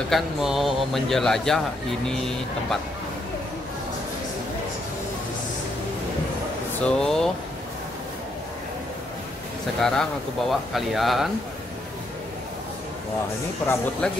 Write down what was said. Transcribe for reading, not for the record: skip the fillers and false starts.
Akan mau menjelajah ini tempat. So, sekarang aku bawa kalian. Wah, ini perabot lagi.